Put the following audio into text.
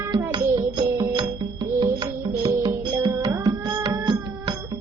Dede, Edi Melo.